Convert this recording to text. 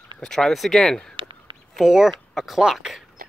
Let's try this again. 4 o'clock.